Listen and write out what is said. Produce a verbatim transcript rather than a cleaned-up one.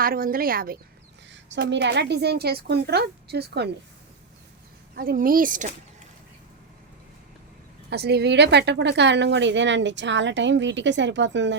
ఆరు వందల యాభై. సో మీరు ఎలా డిజైన్ చేసుకుంటారో చూసుకోండి, అది మీ ఇష్టం. అసలు ఈ వీడియో పెట్టకపోవడం కారణం కూడా ఇదేనండి, చాలా టైం వీటికే సరిపోతుంది.